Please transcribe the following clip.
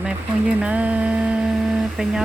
Me phooj ywg na, peb nyob.